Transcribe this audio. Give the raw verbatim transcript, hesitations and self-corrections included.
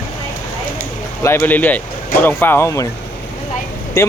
ไล่ไปเรื่อยๆบ่ต้องฟ้าวเฮามื้อนี้ เต็ม